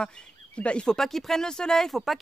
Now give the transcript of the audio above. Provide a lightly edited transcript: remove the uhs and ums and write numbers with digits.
Il faut pas qu'ils prennent le soleil, il faut pas.